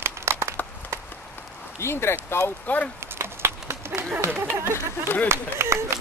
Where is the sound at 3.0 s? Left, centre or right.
Right.